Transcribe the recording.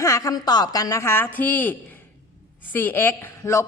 หาคำตอบกันนะคะที่ 4x ลบ